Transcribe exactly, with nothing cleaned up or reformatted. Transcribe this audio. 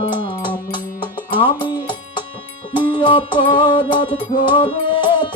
আমি আমি কি অপরাধ করে?